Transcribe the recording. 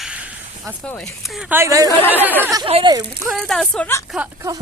Aspava'ya. Hayır. Hayır. Bu Kore'den sonra.